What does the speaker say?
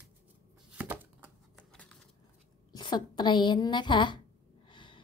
Strength นะคะ